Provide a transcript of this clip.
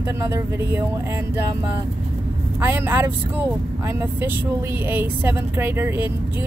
Another video, and I am out of school. I'm officially a 7th grader in